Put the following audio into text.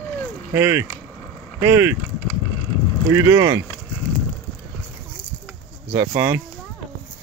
Hey, hey, what are you doing? Is that fun?